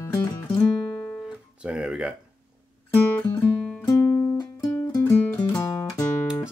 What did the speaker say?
So anyway, we got.